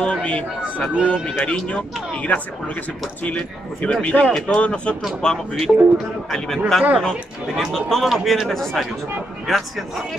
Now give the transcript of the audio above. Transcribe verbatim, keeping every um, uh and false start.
Mi saludo, mi cariño y gracias por lo que hacen por Chile, porque permiten que todos nosotros podamos vivir alimentándonos, teniendo todos los bienes necesarios. Gracias.